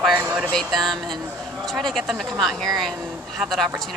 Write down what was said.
And motivate them and try to get them to come out here and have that opportunity.